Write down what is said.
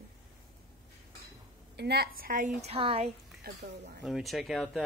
And that's how you tie a bowline. Let me check out that.